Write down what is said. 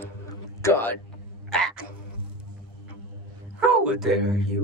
God. How dare you?